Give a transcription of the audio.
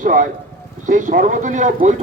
সেই সর্বদলীয় বৈঠক।